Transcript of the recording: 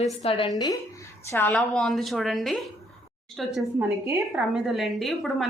ఇస్తాడండి. చాలా బాగుంది చూడండి. నెక్స్ట్ వచ్చేసి మనకి ప్రమిదలండి. ఇప్పుడు.